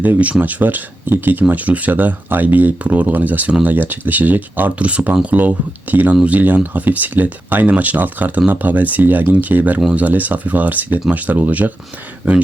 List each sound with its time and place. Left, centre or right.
0.0 s speech: centre